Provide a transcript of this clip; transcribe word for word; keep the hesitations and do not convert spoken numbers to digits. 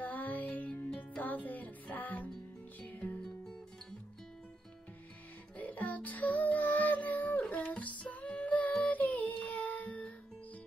Blind, I thought that I found you, but I don't wanna love somebody else.